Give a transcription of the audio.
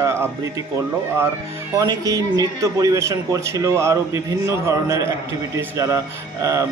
আবৃত্তি করলো, আর অনেকেই নৃত্য পরিবেশন করছিল, আরও বিভিন্ন ধরনের অ্যাক্টিভিটিস যারা।